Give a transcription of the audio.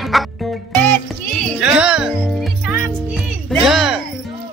की जय। श्री श्याम की जय।